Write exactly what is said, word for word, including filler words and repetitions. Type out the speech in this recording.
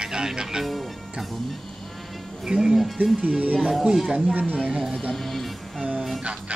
ได้ครับนะ ครับผม ถึงถึงที่เราคุยกันกันเนี่ยฮะอาจารย์เอ่อ ครับ